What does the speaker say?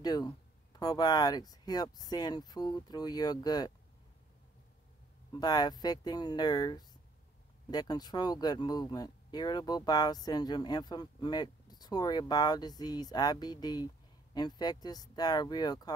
Do probiotics help send food through your gut by affecting nerves that control gut movement? Irritable bowel syndrome, inflammatory bowel disease, IBD, infectious diarrhea.